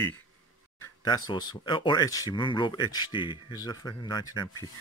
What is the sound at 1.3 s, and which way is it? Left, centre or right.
Speech, centre.